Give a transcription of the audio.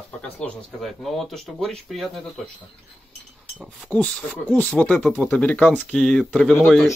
Пока сложно сказать, но то, что горечь приятная, это точно. Вкус вот этот вот американский травяной.